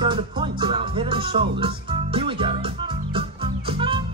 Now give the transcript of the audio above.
Going to point to our head and shoulders. Here we go.